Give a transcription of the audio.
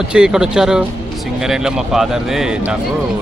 వచ్చి ఇక్కడ వచ్చారు? సింగరేణిలో మా ఫాదర్ది నాకు.